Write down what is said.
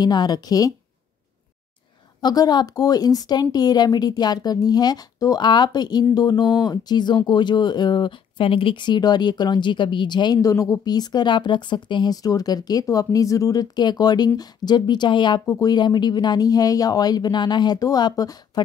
ना रखें। अगर आपको इंस्टेंट ये रेमेडी तैयार करनी है तो आप इन दोनों चीज़ों को, जो फेनुग्रीक सीड और ये कलौंजी का बीज है, इन दोनों को पीस कर आप रख सकते हैं स्टोर करके। तो अपनी ज़रूरत के अकॉर्डिंग जब भी चाहे आपको कोई रेमेडी बनानी है या ऑयल बनाना है तो आप।